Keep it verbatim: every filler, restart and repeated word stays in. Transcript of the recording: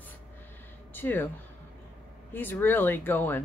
Too. He's really going.